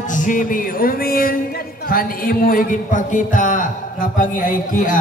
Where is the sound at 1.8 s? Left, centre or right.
Left.